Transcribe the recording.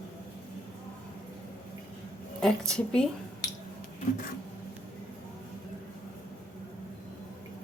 এক ছিপি।